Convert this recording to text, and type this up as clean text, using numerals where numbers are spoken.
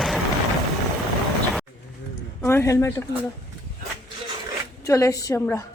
আমার হেলমেটটা খুলে দাও। চলে এসছি আমরা।